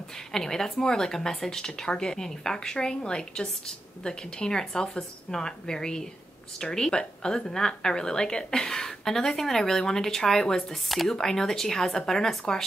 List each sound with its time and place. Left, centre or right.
0.3 s a woman's voice: centre